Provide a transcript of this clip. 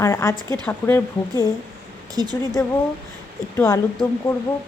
আর আজকে ঠাকুরের ভোগে খিচুড়ি দেব, একটু আলুর দম করব।